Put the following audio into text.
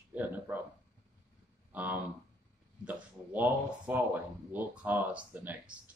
Yeah, no problem. The wall falling will cause the next